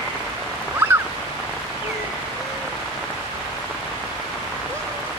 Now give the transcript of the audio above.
(no speech)